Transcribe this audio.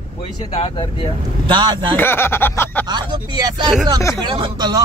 पैसे 10,000 दिया. 10,000. आज PSI आमचे कडेन म्हणटलो.